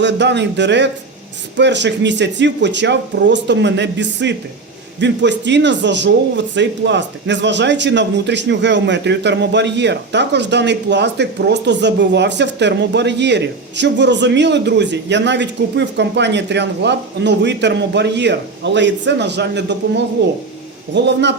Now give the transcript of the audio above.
Але даний Директ з перших місяців почав просто мене бісити. Він постійно зажовував цей пластик, незважаючи на внутрішню геометрію термобар'єра. Також даний пластик просто забивався в термобар'єрі. Щоб ви розуміли, друзі, я навіть купив в компанії Trianglab новий термобар'єр, але і це, на жаль, не допомогло. Головна